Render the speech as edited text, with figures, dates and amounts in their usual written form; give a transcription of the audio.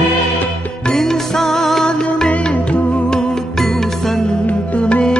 इंसान में तू, तू संत में।